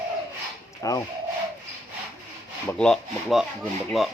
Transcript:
เอา บักเลาะ บักเลาะ พุ่นบักเลาะ